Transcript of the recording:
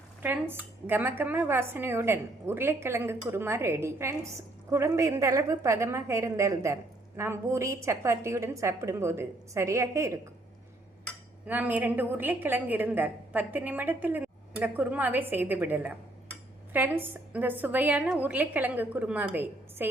Friends, கமகம வாசனையுடன் உருளைக்கிழங்கு kurma ready. Friends, குழம்பு இந்த அளவு பதமாக இருந்தால்தான் நாம் பூரி சப்பாத்தியுடன் சாப்பிடும்போது சரியாக இருக்கும். நாம் 2 உருளைக்கிழங்கு இருந்தால் 10 நிமிடத்தில் இந்த குருமாவை செய்து விடலாம். ஃப்ரெண்ட்ஸ், இந்த சுவையான உருளைக்கிழங்கு குருமாவை.